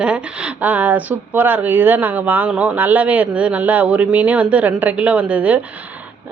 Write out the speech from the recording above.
சூப்பராக இருக்கும். இதுதான் நாங்கள் வாங்கினோம். நல்லாவே இருந்தது. நல்லா ஒரு மீனே வந்து 2.5 கிலோ வந்தது.